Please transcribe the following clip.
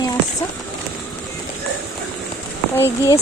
আসছে। ওই গিয়ে।